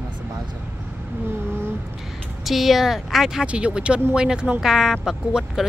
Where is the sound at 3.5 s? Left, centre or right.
Centre.